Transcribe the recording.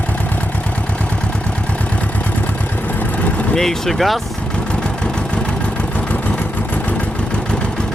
Mniejszy gaz.